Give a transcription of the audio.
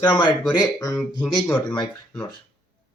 ಮಾಡಿ ಇಟ್ಕೋರಿ. ಹಿಂಗೈತಿ ನೋಡ್ರಿ ಮೈಕ್ ನೋಡ್ರಿ.